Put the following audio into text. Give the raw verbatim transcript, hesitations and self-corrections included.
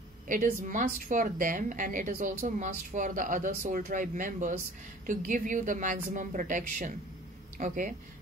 It is must for them, and it is also must for the other soul tribe members to give you the maximum protection. Okay.